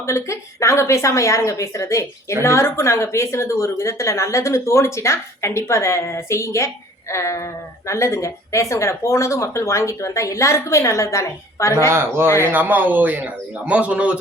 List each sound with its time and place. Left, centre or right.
0.0 s a woman's voice: left
11.9 s a man's voice: right; by 14.2 s centre